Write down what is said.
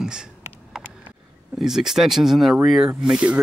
These extensions in the rear make it very